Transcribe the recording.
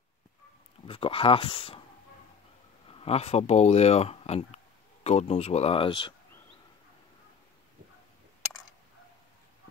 We've got half a ball there, and God knows what that is.